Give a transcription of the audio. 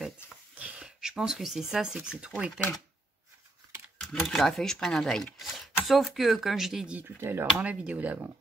Je pense que c'est ça, c'est que c'est trop épais. Donc, il aurait fallu que je prenne un die. Sauf que, comme je l'ai dit tout à l'heure dans la vidéo d'avant,